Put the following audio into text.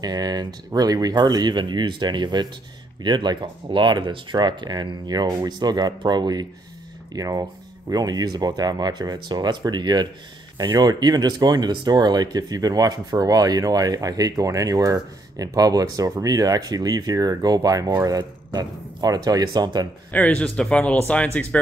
And really, we hardly even used any of it. We did like a lot of this truck, and you know, we still got probably, you know, we only used about that much of it, so that's pretty good. And you know, even just going to the store, like if you've been watching for a while, you know I hate going anywhere in public. So for me to actually leave here and go buy more, that ought to tell you something. Anyways, just a fun little science experiment.